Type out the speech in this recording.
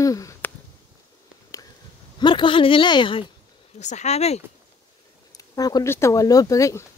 Marka waxaan idin leeyahay saxaabey, waxaan ku dhirtan waa loo bagay.